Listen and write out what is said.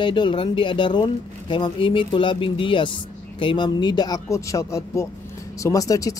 Idol Randy Adaron, kay Ma'am Amy Tulabing Diaz, kay Ma'am Nida Akot, shout out po. So Master Chits.